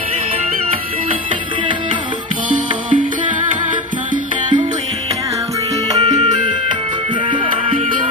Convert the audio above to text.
Wit kelopo katon gawe awe. Rayo.